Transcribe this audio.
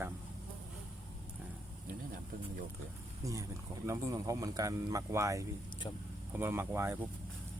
อยู่ในน้ำผึ้งโยเกลือ นี่ไงเป็นของน้ำผึ้งของเขาเหมือนกันหมักไวน์พี่ ครับ พอเราหมักไวน์ปุ๊บ